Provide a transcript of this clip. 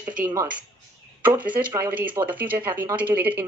15 marks. Broad research priorities for the future have been articulated in.